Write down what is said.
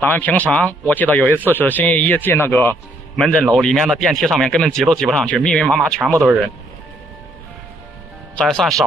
咱们平常我记得有一次是星期一进那个门诊楼里面的电梯上面根本挤都挤不上去，密密麻麻全部都是人，这还算少。